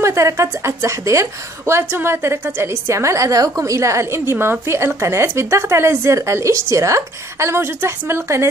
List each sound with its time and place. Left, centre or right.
0.0 s a woman's voice: right